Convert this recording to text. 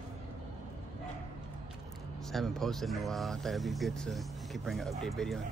Just haven't posted in a while. I thought it'd be good to keep bringing an update video.